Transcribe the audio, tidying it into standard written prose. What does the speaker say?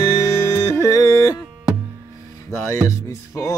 Dajesz mi swoje.